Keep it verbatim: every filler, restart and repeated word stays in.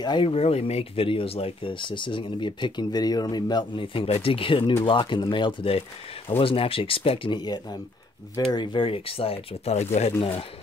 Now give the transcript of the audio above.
I rarely make videos like this. This isn't gonna be a picking video or me melting anything, but I did get a new lock in the mail today. I wasn't actually expecting it yet, and I'm very, very excited. So I thought I'd go ahead and uh,